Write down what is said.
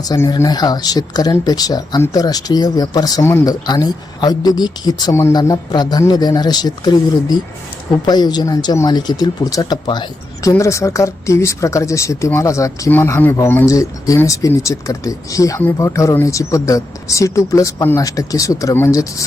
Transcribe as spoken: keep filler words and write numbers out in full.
निर्णय हा शेतकऱ्यांपेक्षा आंतरराष्ट्रीय व्यापार संबंध आणि औद्योगिक हितसंबंधांना प्राधान्य देणाऱ्या शेतकरी विरोधी उपाययोजनांच्या मालिकेतील पुढचा टप्पा आहे. केंद्र सरकार तेवीस प्रकारच्या शेतीमालाचा किमान हमीभाव म्हणजे M S P निश्चित करते. ही हमीभाव ठरवण्याची पद्धत C two plus पन्नास टक्के सूत्र म्हणजेच.